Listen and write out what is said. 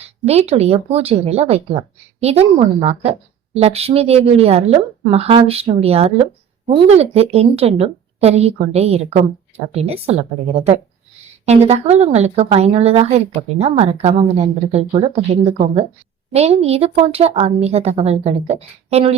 வீட்டுடைய பூஜை அறையில வைக்கலாம். இதன் மூலமாக லக்ஷ்மி தேவியுடைய அருளும் மகாவிஷ்ணுவுடைய அருளும் உங்களுக்கு என்றென்றும் பெருகி கொண்டே இருக்கும் அப்படின்னு சொல்லப்படுகிறது. இந்த தகவல் உங்களுக்கு பயனுள்ளதாக இருக்கு அப்படின்னா மறக்காம உங்க நண்பர்கள் கூட பகிர்ந்துக்கோங்க. மேலும் இது போன்ற ஆன்மீக தகவல்களுக்கு என்னுடைய